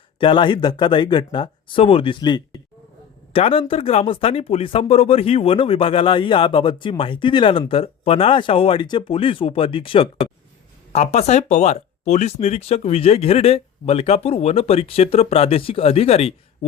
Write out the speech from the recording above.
त्यालाही धक्कादायक घटना समोर दिसली. त्यानंतर ग्रामस्थांनी पोलिसांबरोबर ही वन विभागाला याबाबतची माहिती दिल्यानंतर पन्हाळा शाहूवाडीचे पोलीस उपअधीक्षक आप्पासाहेब पवार, पोलीस निरीक्षक विजय घेरडे, मलकापूर वन परिक्षेत्र प्रादेशिक अधिकारी.